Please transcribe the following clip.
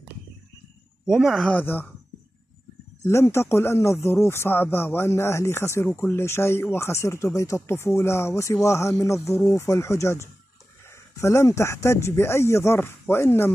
ومع هذا لم تقل أن الظروف صعبة وأن أهلي خسروا كل شيء وخسرت بيت الطفولة وسواها من الظروف والحجج، فلم تحتج بأي ظرف، وإنما.